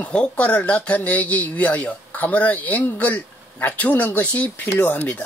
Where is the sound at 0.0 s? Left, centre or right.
Centre.